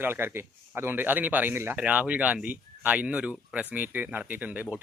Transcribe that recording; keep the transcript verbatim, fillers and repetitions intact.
ആൾക്കാർക്ക്. അതുകൊണ്ട് അതിനി പറയുന്നില്ല. രാഹുൽ ഗാന്ധി ആ ഇന്നൊരു പ്രസ് മീറ്റ് നടത്തിയിട്ടുണ്ട്. ബോട്ടിൽ.